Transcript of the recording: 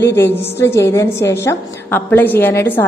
Register ചെയ്തതിന് ശേഷം apply ചെയ്യാനായിട്ട്.